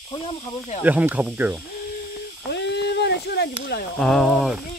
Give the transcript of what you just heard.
거기 한번 가보세요. 예, 한번 가볼게요. 얼마나 시원한지 몰라요. 아.